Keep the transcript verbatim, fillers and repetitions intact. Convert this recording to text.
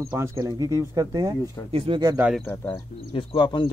पांच कलंकी का यूज करते हैं। यूज करते हैं। इसमें क्या डायरेक्ट आता है, इसको अपन।